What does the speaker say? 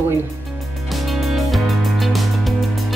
Oyo.